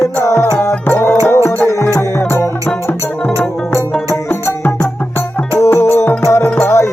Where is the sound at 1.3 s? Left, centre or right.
Left.